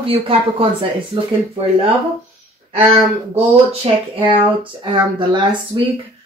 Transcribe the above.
You Capricorns that is looking for love, go check out the last week.